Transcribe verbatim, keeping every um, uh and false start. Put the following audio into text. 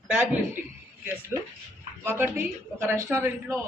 Bag lifting కేసులు ఒకటి ఒక రెస్టారెంట్లో.